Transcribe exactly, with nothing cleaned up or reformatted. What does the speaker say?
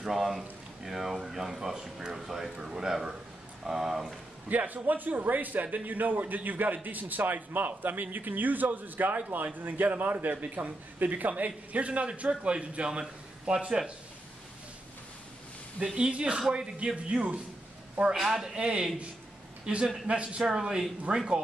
Drawn, you know, young buff superhero type or whatever. Um, Yeah, so once you erase that, then you know where, that you've got a decent sized mouth. I mean, you can use those as guidelines and then get them out of there. Become they become eight. Here's another trick, ladies and gentlemen. Watch this. The easiest way to give youth or add age isn't necessarily wrinkles.